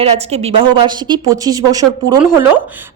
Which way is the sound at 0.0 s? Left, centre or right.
Centre.